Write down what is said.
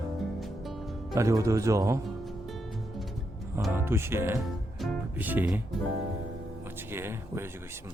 날이 어두워져 2시에 불빛이 멋지게 보여지고 있습니다.